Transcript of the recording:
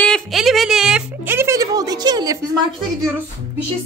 Elif, Elif, Elif, Elif, Elif oldu. İki Elif. Biz markete gidiyoruz. Bir şey.